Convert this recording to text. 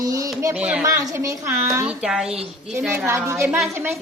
แม่ปลื้มมากใช่ไหมคะ ดีใจ ใช่ไหมคะดีใจมากใช่ไหม